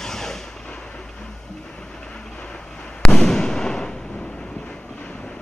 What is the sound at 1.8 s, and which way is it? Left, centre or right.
Fireworks, centre.